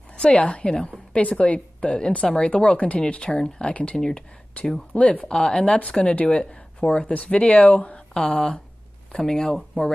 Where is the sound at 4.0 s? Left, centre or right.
Centre.